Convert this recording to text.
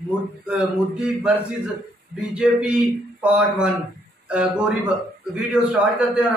Modi versus BJP part 1 Gauri video start करते हैं।